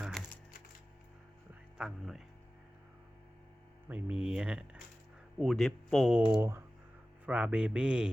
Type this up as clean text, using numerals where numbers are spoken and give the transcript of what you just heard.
หลายตังค์หน่อย ไม่มีฮะ อูเดปโป ฟราเบเบ้